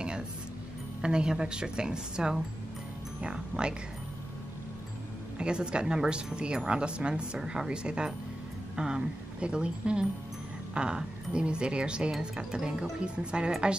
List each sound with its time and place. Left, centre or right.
1.0 s a woman's voice: centre
5.4 s a woman's voice: centre